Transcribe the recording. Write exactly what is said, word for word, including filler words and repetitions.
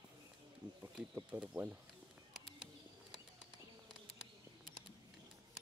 Un poquito, pero bueno.